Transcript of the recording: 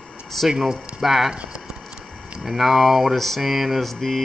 Signal back. And now what it's saying is the